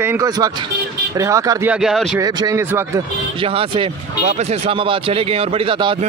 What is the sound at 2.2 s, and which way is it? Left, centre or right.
A man's voice, centre.